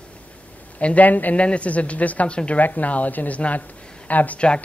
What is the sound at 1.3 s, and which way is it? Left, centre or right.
A man's voice, left.